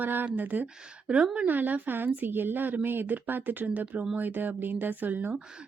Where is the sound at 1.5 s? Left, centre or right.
Right.